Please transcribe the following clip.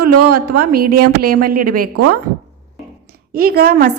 Low ಅಥವಾ medium ಫ್ಲೇಮಲ್ಲಿ ಇಡಬೇಕು. ಈಗ.